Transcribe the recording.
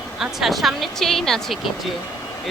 আচ্ছা, সামনে চেইন আছে কিন্তু।